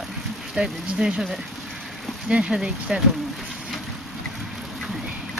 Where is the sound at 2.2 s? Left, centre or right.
Centre.